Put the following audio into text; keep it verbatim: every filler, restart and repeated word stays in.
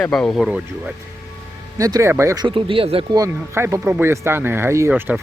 Треба огороджувати. Не треба. Якщо тут є закон, хай попробує стане, ГАІ оштрафує.